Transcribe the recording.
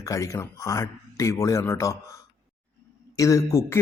കഴിക്കണം. അടിപൊളിയാണ് കേട്ടോ. ഇത് കുക്ക്.